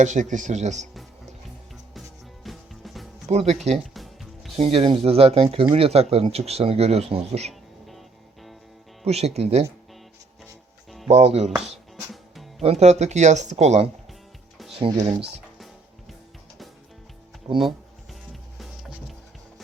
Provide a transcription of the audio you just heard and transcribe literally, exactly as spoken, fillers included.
Gerçekleştireceğiz. Buradaki süngerimizde zaten kömür yataklarının çıkışlarını görüyorsunuzdur. Bu şekilde bağlıyoruz. Ön taraftaki yastık olan süngerimiz. Bunu